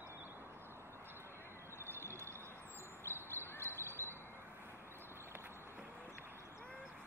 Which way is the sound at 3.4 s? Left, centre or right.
Left.